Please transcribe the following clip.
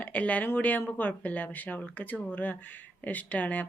എല്ലാവരും കൂടിയാകുമ്പോൾ കുഴപ്പമില്ല, പക്ഷെ അവൾക്ക് ചോറ് ഇഷ്ടമാണ്.